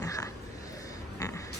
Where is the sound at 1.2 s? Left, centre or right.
Centre.